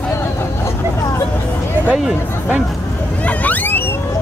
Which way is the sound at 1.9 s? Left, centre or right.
Centre.